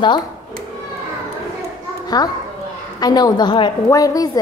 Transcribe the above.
The? Huh? I know the heart. Where is it?